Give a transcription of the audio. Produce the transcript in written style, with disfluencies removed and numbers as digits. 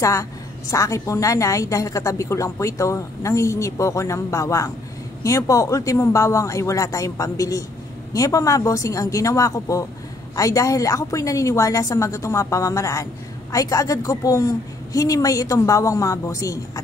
Sa aking pong nanay, dahil katabi ko lang po ito, nanghihingi po ako ng bawang. Ngayon po, ultimong bawang ay wala tayong pambili. Ngayon po mga bossing, ang ginawa ko po ay dahil ako po'y naniniwala sa mga ganitong mga pamamaraan, ay kaagad ko pong hinimay itong bawang mga bossing. At